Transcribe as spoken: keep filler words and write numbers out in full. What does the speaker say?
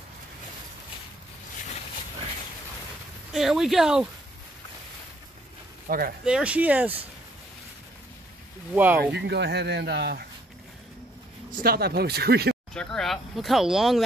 There we go. Okay. There she is. Whoa. All right, you can go ahead and uh, stop that post. We can check her out. Look how long that.